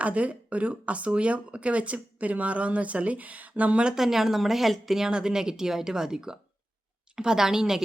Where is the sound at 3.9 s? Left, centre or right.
Centre.